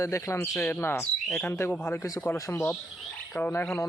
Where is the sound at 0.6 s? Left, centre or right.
Left.